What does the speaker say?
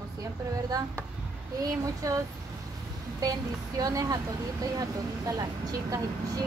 Siempre, ¿verdad? Y muchas bendiciones a toditos y a toditas las chicas y chicos.